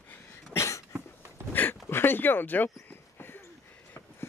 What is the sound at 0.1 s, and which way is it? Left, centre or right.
Cough, left.